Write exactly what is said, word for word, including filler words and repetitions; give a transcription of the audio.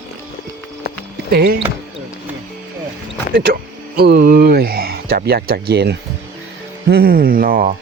เอ๊ะ เจ๊เอ้ยจับยากจากเย็น อืมนอ